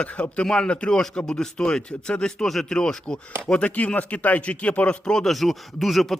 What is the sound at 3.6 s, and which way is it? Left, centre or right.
Speech, left.